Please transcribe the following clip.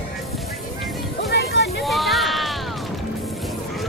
Oh my god, look at that!